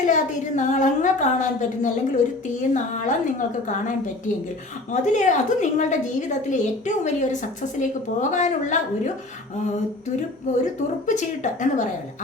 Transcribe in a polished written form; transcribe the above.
ആ തിരുനാളങ്ങൾ കാണാൻ പറ്റുന്ന, അല്ലെങ്കിൽ ഒരു തീനാളം നിങ്ങൾക്ക് കാണാൻ പറ്റിയെങ്കിൽ അത് നിങ്ങളുടെ ജീവിതത്തിലെ ഏറ്റവും വലിയൊരു സക്സസ്സിലേക്ക് പോകാനുള്ള ഒരു തുറുപ്പ് ചീട്ട് എന്ന് പറയാമല്ലോ.